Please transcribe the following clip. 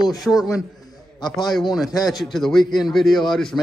Little short one. I probably won't attach it to the weekend video. I just